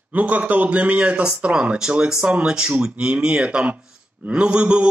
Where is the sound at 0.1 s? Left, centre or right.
Right.